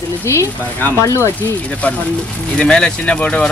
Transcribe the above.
G. பாருங்க, ஆமா. பல்லுவா G? இது பல்லு. இது மேல சின்ன பார்டர்.